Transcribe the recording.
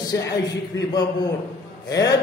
الساعة يجيك في بابور. هاد.